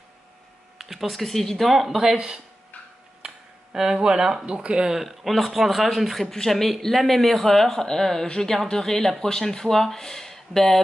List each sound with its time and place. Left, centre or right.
0.7 s speech: centre
1.7 s speech: centre
3.2 s a sound: centre
4.5 s speech: right
4.9 s a man's voice: centre